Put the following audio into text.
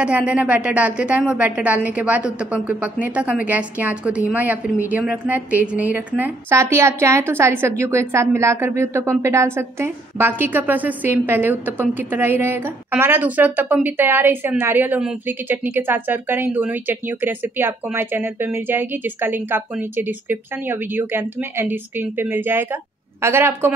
ध्यान देना बैटर डालते टाइम और बैटर डालने के बाद उत्तपम के पकने तक हमें गैस की आंच को धीमा या फिर मीडियम रखना है, तेज नहीं रखना है। साथ ही आप चाहें तो सारी सब्जियों को एक साथ मिलाकर भी उत्तपम पे डाल सकते हैं। बाकी का प्रोसेस सेम पहले उत्तपम की तरह ही रहेगा। हमारा दूसरा उत्तपम भी तैयार है। इसे हम नारियल और मूंगफली की चटनी के साथ सर्व करें। इन दोनों ही चटनियों की रेसिपी आपको हमारे चैनल पर मिल जाएगी, जिसका लिंक आपको नीचे डिस्क्रिप्शन या वीडियो के अंत में एंड स्क्रीन पे मिल जाएगा। अगर आपको